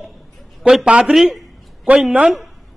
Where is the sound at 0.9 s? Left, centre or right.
Centre.